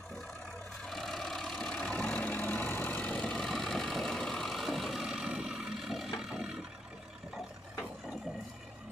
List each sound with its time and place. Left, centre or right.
0.8 s vehicle: centre
3.3 s vehicle: centre